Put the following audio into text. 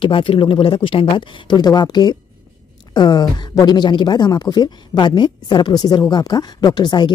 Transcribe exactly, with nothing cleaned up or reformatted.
के बाद फिर उन लोग ने बोला था, कुछ टाइम बाद थोड़ी दवा आपके बॉडी में जाने के बाद हम आपको फिर बाद में सारा प्रोसीजर होगा आपका, डॉक्टर्स आएंगे।